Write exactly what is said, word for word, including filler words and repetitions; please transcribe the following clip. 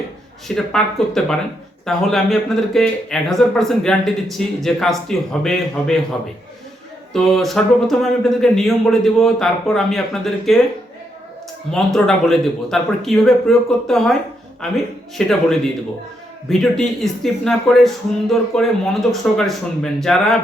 সেটা পাঠ করতে পারেন, তাহলে আমি আপনাদেরকে এক হাজার পার্সেন্ট গ্যারান্টি দিচ্ছি যে কাজটি হবে, হবে, হবে। তো সর্বপ্রথম আমি আপনাদেরকে নিয়ম বলে দেব, তারপর আমি আপনাদেরকে মন্ত্রটা বলে দেব, তারপর কিভাবে প্রয়োগ করতে হয় আমি সেটা বলে দিয়ে দেবো। ভিডিওটি স্কিপ না করে সুন্দর করে মনোযোগ সহকারে শুনবেন। যারা।